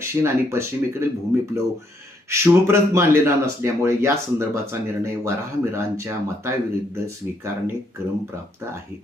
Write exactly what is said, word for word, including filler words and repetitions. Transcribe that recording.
दक्षिण आणि पश्चिमेकडील भूमिप्लव शुभप्रद मानलेला नसल्यामुळे या संदर्भाचा निर्णय वराहमिहिरांच्या मताविरुद्ध स्वीकारणे क्रमप्राप्त आहे.